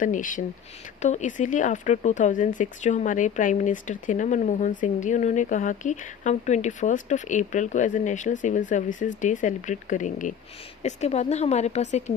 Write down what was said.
The nation. तो इसीलिए after 2006 जो हमारे प्राइम मिनिस्टर थे ना मनमोहन सिंह जी, उन्होंने कहा कि हम 21 अप्रैल को as a National Civil Services Day celebrate करेंगे। इसके बाद ना हमारे पास एक